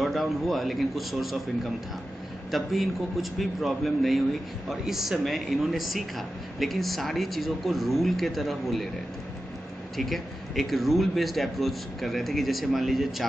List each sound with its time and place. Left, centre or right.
0.0 s speech: centre
9.9 s speech: centre